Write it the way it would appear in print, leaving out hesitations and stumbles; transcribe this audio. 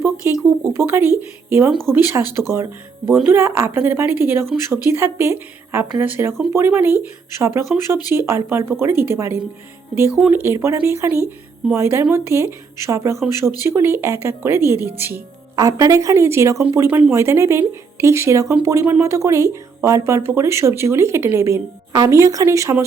পক্ষেই খুব উপকারী এবং খুবই স্বাস্থ্যকর। বন্ধুরা, আপনাদের বাড়িতে যেরকম সবজি থাকবে আপনারা সেরকম পরিমাণেই সব রকম সবজি অল্প অল্প করে দিতে পারেন। দেখুন, এরপর আমি এখানে ময়দার মধ্যে সব রকম সবজিগুলি এক এক করে দিয়ে দিচ্ছি। আপনারা এখানে যেরকম পরিমাণ ময়দা নেবেন ঠিক সেরকম পরিমাণ মতো করেই অল্প অল্প করে সবজিগুলি কেটে নেবেন। আমি এখানে সমস্ত